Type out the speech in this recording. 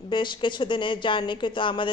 বেশ কিছুদিনের জার্নি কিন্তু আমাদের।